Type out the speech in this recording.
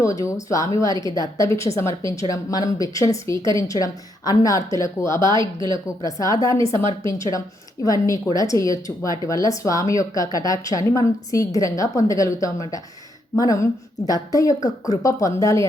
రోజు స్వామివారికి దత్తభిక్ష సమర్పించడం, మనం భిక్షను స్వీకరించడం, అన్నార్తులకు అభాగ్యులకు ప్రసాదాన్ని సమర్పించడం ఇవన్నీ కూడా చేయొచ్చు. వాటి వల్ల స్వామి యొక్క కటాక్షాన్ని మనం శీఘ్రంగా పొందగలుగుతాం అన్నమాట. మనం దత్త యొక్క కృప పొందాలి.